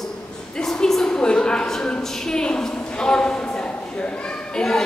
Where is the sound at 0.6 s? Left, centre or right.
Centre.